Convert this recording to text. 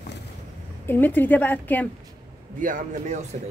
المتر ده بقى بكام؟ دي عامله 170.